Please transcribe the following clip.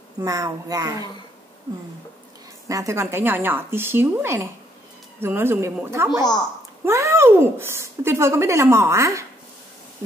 Mào gà. Ừ. Nào, thế còn cái nhỏ nhỏ tí xíu này này, nó dùng để mổ thóc ấy. Wow, tuyệt vời, con biết đây là mỏ á?